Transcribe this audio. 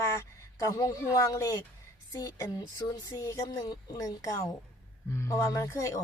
ก็ห่วงๆเลข4 อัน04กับ119เพราะว่ามันเคยออก